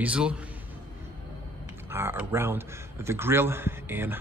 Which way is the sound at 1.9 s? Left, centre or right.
Centre.